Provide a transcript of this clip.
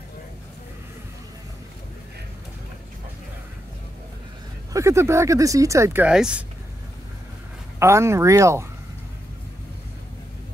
Look at the back of this E-Type, guys. Unreal.